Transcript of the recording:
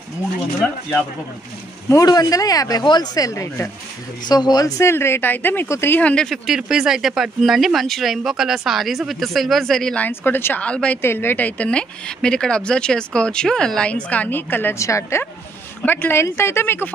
350 రూపాయలు పడుతుంది. 350 wholesale rate. So wholesale rate అయితే మీకు 350 రూపీస్ అయితే పడుతుందండి. మంచి rainbow colour saris with silver zari lines కూడా చాలా బాగా అయితే ఎలివేట్ అవుతున్నాయి. మీరు ఇక్కడ అబ్జర్వ్ చేసుకోవచ్చు లైన్స్ కానీ colour chart. But length అయితే మీకు.